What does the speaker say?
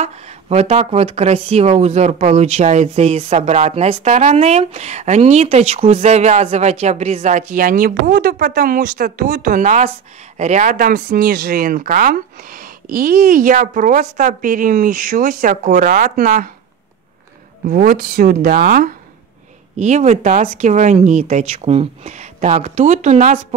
Вот так вот красиво узор получается и с обратной стороны. Ниточку завязывать, обрезать я не буду, потому что тут у нас рядом снежинка. И я просто перемещусь аккуратно вот сюда и вытаскиваю ниточку. Так, тут у нас